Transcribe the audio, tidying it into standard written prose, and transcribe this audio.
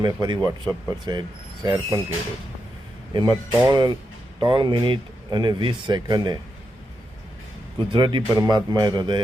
મેં ફરી વોટ્સઅપ પર શેર પણ કર્યો છે. એમાં 3 મિનિટ અને 20 સેકન્ડે કુદરતી પરમાત્માએ હૃદય.